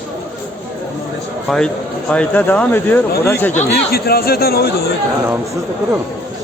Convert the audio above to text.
Kayıta devam ediyor. Kura çekilmiş. İlk itiraz eden oydu. Namussuzluk kurum.